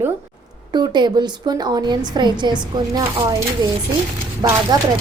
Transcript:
2 table spoon onions fry చేసుకున్న oil వేసి బాగా.